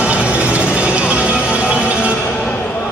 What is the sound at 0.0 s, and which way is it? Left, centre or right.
Music, centre.